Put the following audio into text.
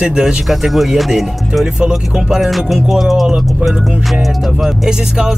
Sedãs de categoria dele. Então ele falou que comparando com Corolla, comparando com Jetta, esses carros